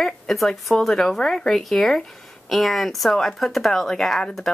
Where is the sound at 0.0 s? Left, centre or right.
Centre.